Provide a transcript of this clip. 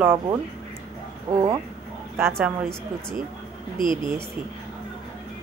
লবণ ও কাঁচামরিচ কুচি দিয়ে দিয়েছি।